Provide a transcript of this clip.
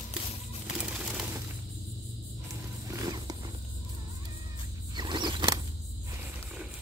(no speech)